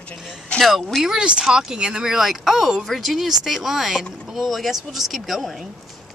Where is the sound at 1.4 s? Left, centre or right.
Centre.